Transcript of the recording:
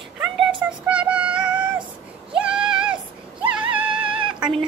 100 subscribers! Yes! Yeah! I mean.